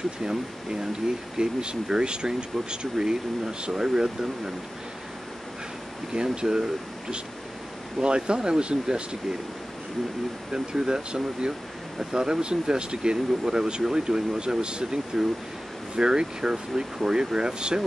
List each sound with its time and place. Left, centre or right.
0.2 s speech: centre
6.1 s speech: centre
10.5 s speech: centre